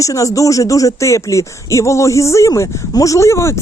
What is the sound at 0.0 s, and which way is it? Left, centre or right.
Speech, left.